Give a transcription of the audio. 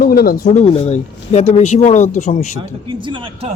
ছোটগুলো না, ছোটগুলো ভাই, এত বেশি বড় তো সমস্যা তো। কিনছিলাম একটা।